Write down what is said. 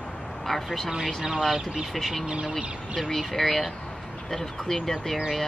are for some reason allowed to be fishing in the reef area that have cleaned out the area.